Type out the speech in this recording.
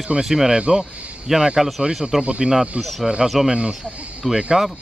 Βρίσκομαι σήμερα εδώ για να καλωσορίσω τρόποντινά τους εργαζόμενους του ΕΚΑΒ.